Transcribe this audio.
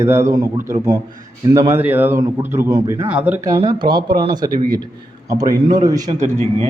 ஏதாவது ஒன்று கொடுத்துருப்போம். இந்த மாதிரி ஏதாவது ஒன்று கொடுத்துருக்கோம் அப்படின்னா அதற்கான ப்ராப்பரான சர்டிஃபிகேட். அப்புறம் இன்னொரு விஷயம் தெரிஞ்சுக்கங்க.